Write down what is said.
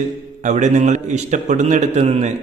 അവിടെ നിങ്ങൾ ഇഷ്ടപ്പെടുന്നിടത്ത് നിന്ന്.